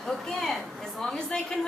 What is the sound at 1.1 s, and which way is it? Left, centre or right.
Speech, centre.